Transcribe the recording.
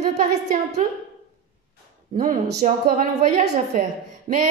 Veux pas rester un peu? Non, j'ai encore un long voyage à faire. Mais